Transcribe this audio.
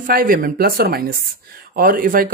mm plus or minus. Or if I